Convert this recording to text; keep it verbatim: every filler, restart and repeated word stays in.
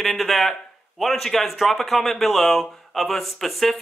Into that, why don't you guys drop a comment below of a specific